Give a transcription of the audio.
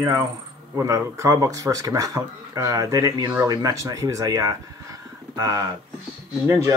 You know, when the comic books first came out, they didn't even really mention that he was a ninja.